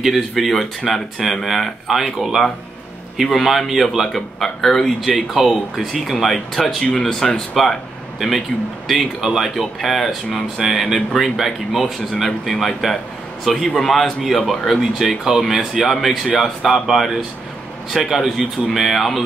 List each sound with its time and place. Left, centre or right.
0.0 s speech: centre
9.2 s speech: centre
9.6 s a man's voice: centre
14.8 s speech: centre